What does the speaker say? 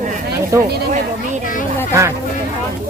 ตู้ โอ้ยบ่มีได้เงิน ฮะ